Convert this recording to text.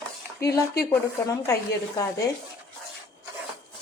ഇളക്കി കൊടുക്കണം കൈയെടുക്കാതെ.